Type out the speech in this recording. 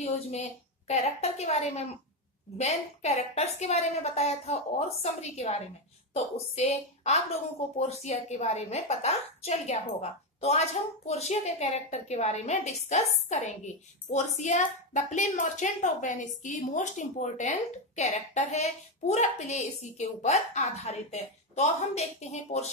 Videos में character के बारे में, मेन कैरेक्टर्स के बारे में बताया था और समरी के बारे में, तो उससे आप लोगों को पोर्शिया के बारे में पता चल गया होगा। तो आज हम पोर्शिया के कैरेक्टर के बारे में डिस्कस करेंगे। Portia the play Merchant of Venice की most important character है। पूरा प्ले इसी के ऊपर आधारित है। तो अब हम देखते हैं पोर्शिया।